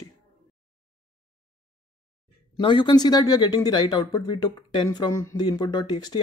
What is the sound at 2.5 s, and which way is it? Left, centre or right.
Speech, centre.